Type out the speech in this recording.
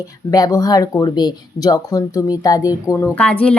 ব্যবহার করবে। যখন তুমি তাদের কোনো কাজে।